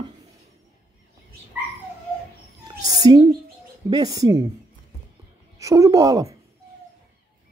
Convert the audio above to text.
Sim, B sim. Show de bola.